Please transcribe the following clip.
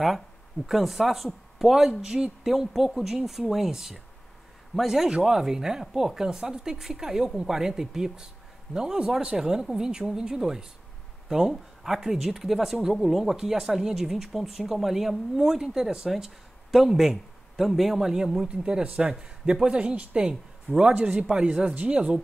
Tá? O cansaço pode ter um pouco de influência. Mas é jovem, né? Pô, cansado tem que ficar eu com 40 e picos. Não Osório Serrano com 21, 22. Então, acredito que deva ser um jogo longo aqui e essa linha de 20,5 é uma linha muito interessante também. Também é uma linha muito interessante. Depois a gente tem Rogers e Paris Dias, ou